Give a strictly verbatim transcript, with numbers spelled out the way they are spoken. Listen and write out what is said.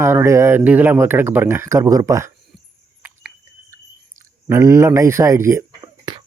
அதனுடைய இந்த இதெல்லாம் கிடக்கு பாருங்கள், கருப்பு கருப்பாக நல்லா நைஸாக ஆகிடுச்சு.